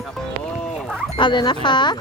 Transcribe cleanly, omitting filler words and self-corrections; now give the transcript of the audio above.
เอาเลยนะคะ